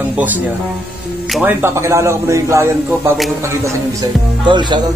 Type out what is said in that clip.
Boss niya. So ngayon, papakilala ko muna yung client ko bago ko ipakita sa inyo yung design. Tol, shoutout.